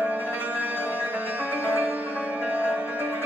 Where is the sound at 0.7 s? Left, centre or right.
Left.